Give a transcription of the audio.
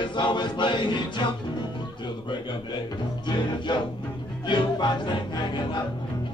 Always play, he jumped till the break of day. Jitty Joe, you'll find his name hanging up.